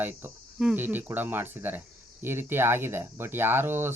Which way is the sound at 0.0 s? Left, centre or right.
Right.